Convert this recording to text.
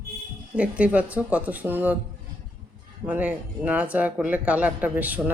দেখতেই পাচ্ছ কত সুন্দর, মানে নাড়াচাড়া করলে কালারটা বেশ সোনা।